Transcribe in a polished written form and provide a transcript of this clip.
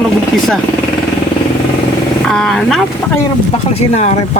Nag-umpisa. Napakahirap baklasin na rin.